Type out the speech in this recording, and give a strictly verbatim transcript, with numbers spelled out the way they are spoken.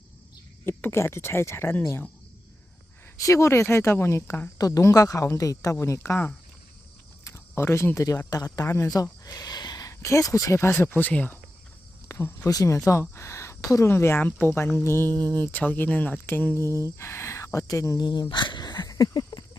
예쁘게 아주 잘 자랐네요. 시골에 살다 보니까 또 농가 가운데 있다 보니까 어르신들이 왔다 갔다 하면서 계속 제 밭을 보세요. 보시면서 풀은 왜 안 뽑았니? 저기는 어쨌니? 어쨌니? 막.